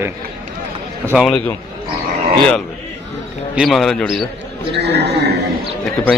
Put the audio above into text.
अस्सलाम वालेकुम, की हाल भाई? की मांग रहे जोड़ी का? 1।